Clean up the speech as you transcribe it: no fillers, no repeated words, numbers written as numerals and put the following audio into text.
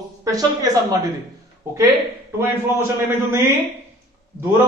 Special case అన్నమాట ఇది. Okay, to and fro motion ఏమైతుంది? దూరం.